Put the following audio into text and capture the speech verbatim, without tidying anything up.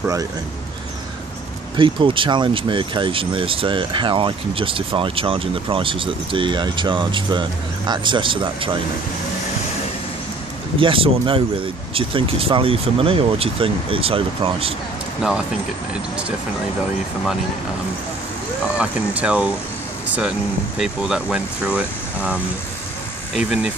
Operating. People challenge me occasionally as to how I can justify charging the prices that the D E A charge for access to that training. Yes or no, really? Do you think it's value for money or do you think it's overpriced? No, I think it, it's definitely value for money. Um, I can tell certain people that went through it, um, even if